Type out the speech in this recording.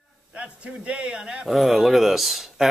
That's today on After. Oh, look at this.